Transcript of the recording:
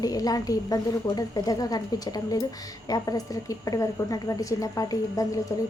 ఎలాంటి ఇబ్బందులు కూడా పెద్దగా కనిపించటం లేదు. వ్యాపారస్తులకు ఇప్పటి వరకు ఉన్నటువంటి చిన్నపాటి ఇబ్బందులు తొలగి.